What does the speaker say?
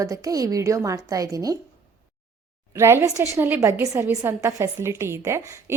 ಅದಕ್ಕೆ ಈ ವಿಡಿಯೋ ಮಾಡ್ತಾ ಇದ್ದೀನಿ. ರೈಲ್ವೆ ಸ್ಟೇಷನಲ್ಲಿ ಬಗ್ಗಿ ಸರ್ವಿಸ್ ಅಂತ ಫೆಸಿಲಿಟಿ ಇದೆ.